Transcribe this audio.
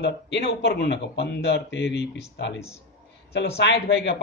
એને ઉપર ગુણ નાખો, 15 તેરી 45. ચલો 60 ભાગ્યા.